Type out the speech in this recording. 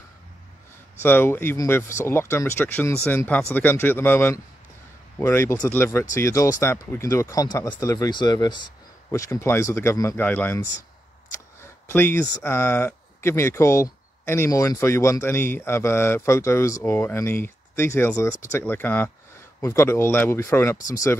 So even with sort of lockdown restrictions in parts of the country at the moment, we're able to deliver it to your doorstep. We can do a contactless delivery service, which complies with the government guidelines. Please give me a call. Any more info you want, any other photos or any details of this particular car, we've got it all there. We'll be throwing up some service.